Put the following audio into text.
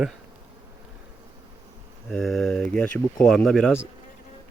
Gerçi bu kovanda biraz